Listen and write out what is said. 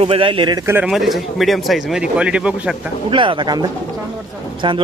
रुपये जायले. Red colour मध्येच आहे, मीडियम साईज मध्ये. क्वालिटी बघू शकता. कुठला आहे आता कांदा? चांदवड.